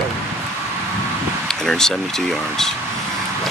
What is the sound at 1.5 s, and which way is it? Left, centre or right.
Speech, centre.